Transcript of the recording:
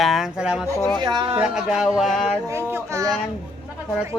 Ayan, salamat po. Sila Kagawad. Ayan. Salamat po.